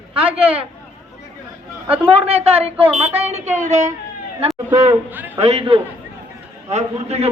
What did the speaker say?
ಹಾಗೆ 13ನೇ ತಾರೀಕು ಮತ ಎಣಿಕೆ ಇದೆ. 5 ಆ ಗುರುತಿಗೆ.